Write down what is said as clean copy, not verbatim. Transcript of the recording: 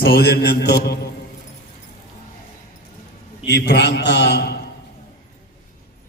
సౌజన్యంతో ఈ ప్రాంత.